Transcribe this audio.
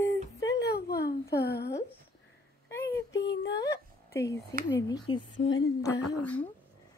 Hello, Waffles. Hi, Athena. Daisy, Minnie, hello.